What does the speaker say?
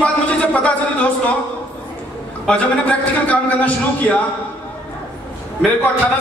बात मुझे जब पता चली दोस्तों, और जब मैंने प्रैक्टिकल काम करना शुरू किया, मेरे को 18।